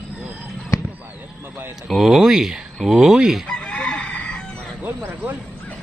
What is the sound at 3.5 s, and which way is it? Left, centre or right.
Chicken, centre.